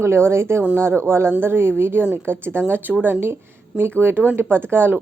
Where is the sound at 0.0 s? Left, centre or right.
Right.